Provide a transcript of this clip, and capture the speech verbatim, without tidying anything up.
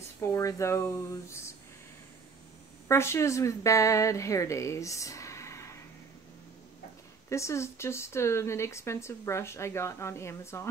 For those brushes with bad hair days. This is just an inexpensive brush I got on Amazon.